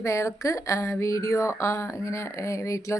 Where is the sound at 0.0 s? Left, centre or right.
Left.